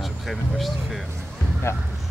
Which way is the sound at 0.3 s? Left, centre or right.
Centre.